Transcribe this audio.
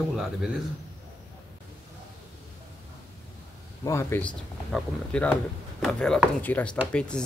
Regulada, beleza? Bom, rapaz, para tirar a vela, tem que tirar esse tapete.